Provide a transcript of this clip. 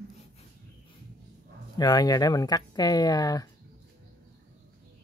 Rồi giờ để mình cắt cái.